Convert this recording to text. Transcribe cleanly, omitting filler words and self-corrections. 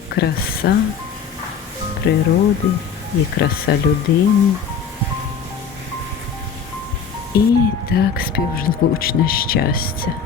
Краса природи і краса людини. І так співзвучне щастя.